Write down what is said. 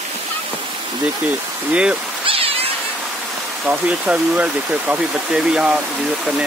देखिए ये काफ़ी अच्छा व्यू है। देखिए काफ़ी बच्चे भी यहाँ विजिट करने।